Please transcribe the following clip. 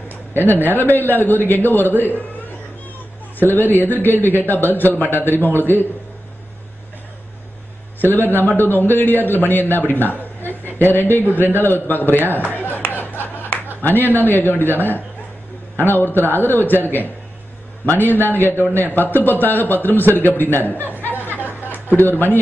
என்ன நேரமே இல்லாத குதிரைக்கு எங்க போறது? சில பேர் எதிர்கேள்வி கேட்டா பதில் சொல்ல மாட்டான் தெரியுமா உங்களுக்கு? சில பேர் நம்மகிட்ட வந்து உங்க கடியாரத்துல மணி என்ன அப்படின்னா, ஏன் ரெண்டையும் கூட்டு ரெண்டால வச்சு பார்க்க போறியா? மணி என்னன்னு கேட்க வேண்டியதானே. ஆனா ஒருத்தர் அதிர வச்சா இருக்கேன், மணி என்னன்னு கேட்ட உடனே 10 பத்தாக 10 நிமிஷம் இருக்கு அப்படின்னாரு. இப்படி ஒரு மணி.